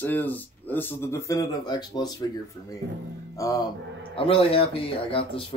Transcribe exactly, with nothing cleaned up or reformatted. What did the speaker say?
Is this is the definitive X Plus figure for me. Um, I'm really happy I got this figure.